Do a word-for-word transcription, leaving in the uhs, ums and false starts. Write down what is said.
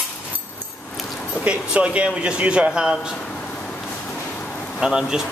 Okay, so again, we just use our hands, and I'm just